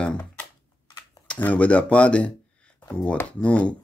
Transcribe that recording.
Водопады. Вот. Ну,